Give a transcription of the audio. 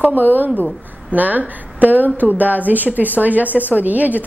Comando, né, tanto das instituições de assessoria de